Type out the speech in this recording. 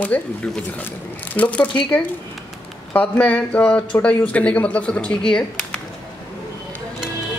मुझे। बिल्कुल दिखा देंगे। लुक तो ठीक है, हाथ में है, छोटा यूज़ करने के मतलब से तो ठीक ही है।